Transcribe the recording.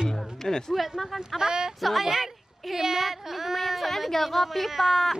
Ini. Buat makan apa? Soalnya hemat minumannya, soalnya tinggal kopi, Pak.